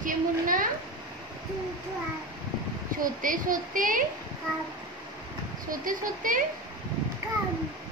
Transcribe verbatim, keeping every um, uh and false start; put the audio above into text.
मुन्ना सोते सोते सोते सोते।